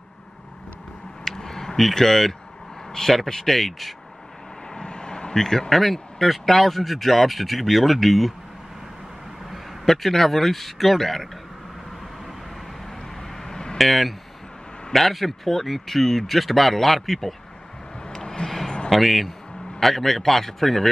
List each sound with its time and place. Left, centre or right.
1.2 s a sound: centre
1.8 s a man's voice: centre
4.7 s vehicle: left
5.7 s speech: centre
9.5 s a man's voice: centre
13.4 s a sound: left
13.7 s speech: centre
18.1 s a sound: left
18.9 s a man's voice: centre